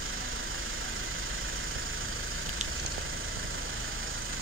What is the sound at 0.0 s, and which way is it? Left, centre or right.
Vehicle, right.